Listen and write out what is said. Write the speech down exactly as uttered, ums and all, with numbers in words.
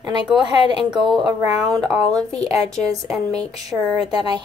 And I go ahead and go around all of the edges and make sure that I